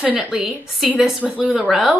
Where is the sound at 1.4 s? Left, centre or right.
Right.